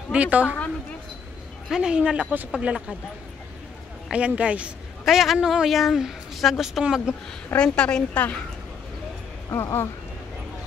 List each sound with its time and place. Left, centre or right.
0.1 s speech: right
1.7 s speech: centre
4.1 s speech: right
5.0 s speech: centre
7.5 s a woman's voice: centre
9.5 s speech: left